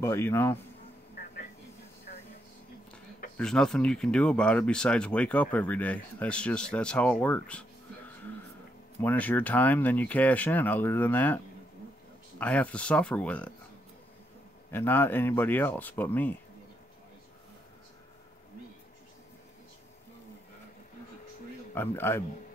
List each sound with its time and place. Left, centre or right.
0.0 s speech: centre
2.1 s a sound: left
3.3 s speech: centre
9.0 s speech: centre
14.7 s speech: centre
21.7 s speech: centre